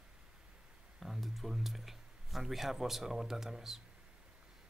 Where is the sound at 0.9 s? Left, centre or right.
Centre.